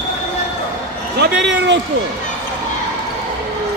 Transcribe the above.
Забери руку!